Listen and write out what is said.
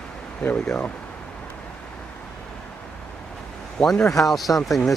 Here we go. Wonder how something this